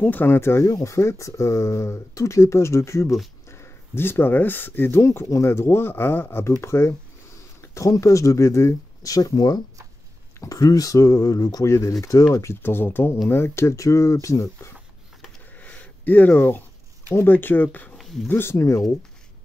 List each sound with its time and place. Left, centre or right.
0.0 s speech: left
0.7 s speech: left
5.0 s speech: left
7.8 s speech: left
9.0 s speech: left
10.4 s speech: left
12.6 s speech: left
15.6 s a sound: left
17.1 s speech: left
17.9 s a sound: centre
18.3 s speech: left